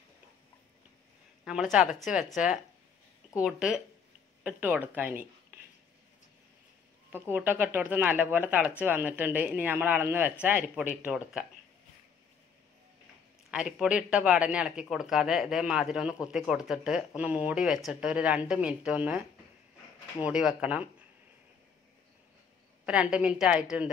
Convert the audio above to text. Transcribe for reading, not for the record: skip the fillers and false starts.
നമ്മൾ ചതച്ച് വെച്ച കൂട്ട് ഇട്ട് കൊടുക്കാം. ഇനി ഇപ്പോൾ കൂട്ടൊക്കെ ഇട്ട് കൊടുത്ത് നല്ലപോലെ തിളച്ച് വന്നിട്ടുണ്ട്. ഇനി നമ്മൾ അളന്ന് വെച്ച അരിപ്പൊടി ഇട്ട് കൊടുക്കുക. അരിപ്പൊടി ഇട്ട പാടന്നെ ഇളക്കി കൊടുക്കാതെ ഇതേമാതിരി ഒന്ന് കുത്തി കൊടുത്തിട്ട് ഒന്ന് മൂടി വെച്ചിട്ട് ഒരു 2 മിനിറ്റ് ഒന്ന് മൂടി വെക്കണം. ഇപ്പോൾ 2 മിനിറ്റ് ആയിട്ടുണ്ട്.